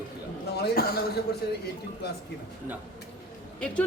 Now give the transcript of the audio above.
না, অনেকে কান্না করছে 18+ কিনা। না। একটু।